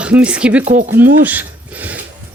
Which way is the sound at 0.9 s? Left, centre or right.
Right.